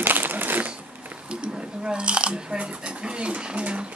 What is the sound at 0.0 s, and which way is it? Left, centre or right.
Typewriter, right.